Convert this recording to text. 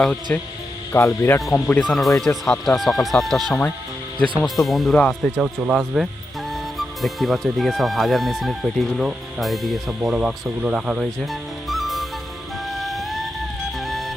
হচ্ছে। কাল বিরাট কম্পিটিশান রয়েছে সকাল 7টার সময়। যে সমস্ত বন্ধুরা আসতে চাও চলে আসবে। দেখতে পাচ্ছ এদিকে সব হাজার মেশিনের পেটিগুলো, আর এদিকে সব বড় বাক্সগুলো রাখা রয়েছে।